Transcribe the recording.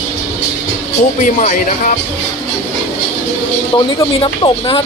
พลุปีใหม่นะครับ ตรงนี้ก็มีน้ำตกนะฮะ